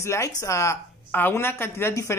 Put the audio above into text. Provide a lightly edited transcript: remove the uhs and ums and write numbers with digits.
Likes a una cantidad diferente.